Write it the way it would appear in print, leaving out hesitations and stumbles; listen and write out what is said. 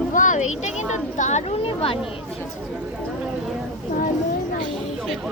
বাহ, এইটা কিন্তু দারুণই বানিয়েছে, ভালোই বানিয়েছে।